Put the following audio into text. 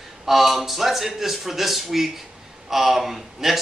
So that's it for this week. Next.